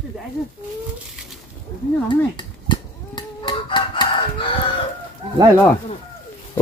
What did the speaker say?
Laij los.